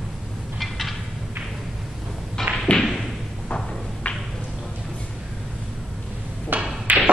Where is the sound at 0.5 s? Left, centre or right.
Centre.